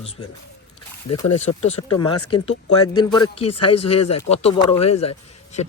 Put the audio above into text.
বুঝবেন। দেখুন এই ছোট্ট ছোট্ট মাছ কিন্তু কয়েকদিন পরে কি সাইজ হয়ে যায়, কত বড় হয়ে যায় সেটা।